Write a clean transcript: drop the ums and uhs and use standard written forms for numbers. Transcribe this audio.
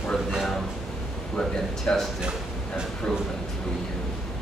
For them who have been tested and proven through you.